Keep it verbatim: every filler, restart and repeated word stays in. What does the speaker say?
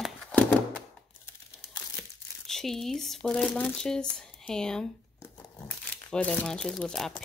Cheese for their lunches, ham for their lunches, which I